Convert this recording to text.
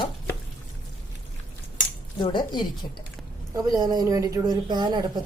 ഇതിവിടെ ഇരിക്കട്ടെ. അപ്പോൾ ഞാൻ അതിന് വേണ്ടിയിട്ട് ഇവിടെ ഒരു പാൻ അടുപ്പത്ത്.